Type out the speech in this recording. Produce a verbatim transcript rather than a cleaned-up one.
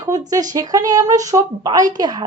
খুঁজছে, সেখানে আমরা সবাইকে।